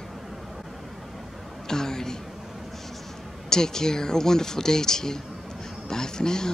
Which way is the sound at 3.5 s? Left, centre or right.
Centre.